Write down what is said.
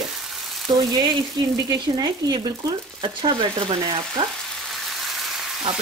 तो ये इसकी इंडिकेशन है कि ये बिल्कुल अच्छा बैटर बना है आपका। आप।